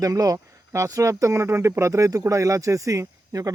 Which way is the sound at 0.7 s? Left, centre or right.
Right.